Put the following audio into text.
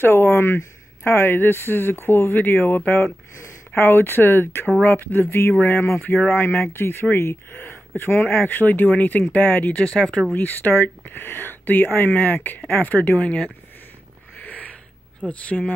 So, hi, this is a cool video about how to corrupt the VRAM of your iMac G3, which won't actually do anything bad. You just have to restart the iMac after doing it. So let's zoom